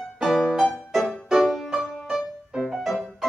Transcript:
(no speech)